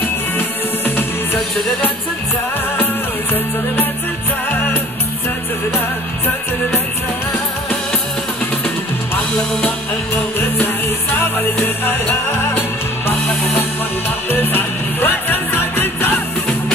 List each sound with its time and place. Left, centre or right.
0.4 s music: left
4.5 s music: left
5.7 s music: left
10.6 s music: left
13.0 s music: left